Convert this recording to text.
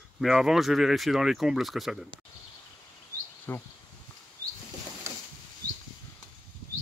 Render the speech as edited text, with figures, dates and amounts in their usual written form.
Mais avant, je vais vérifier dans les combles ce que ça donne. C'est bon.